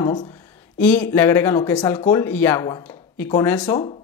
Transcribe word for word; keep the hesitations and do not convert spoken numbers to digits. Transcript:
Y le agregan lo que es alcohol y agua. Y con eso.